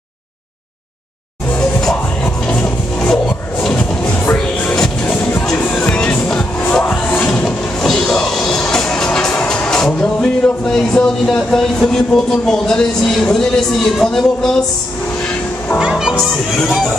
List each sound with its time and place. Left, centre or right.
1.5 s music: centre
3.0 s music: centre
15.8 s speech: centre